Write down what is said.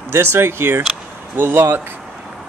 This right here will lock.